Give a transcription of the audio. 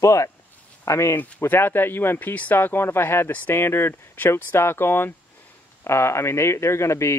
But, I mean, without that UMP stock on, if I had the standard Choate stock on, I mean, they're going to be